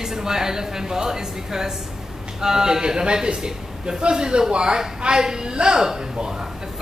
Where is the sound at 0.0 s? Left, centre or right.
Centre.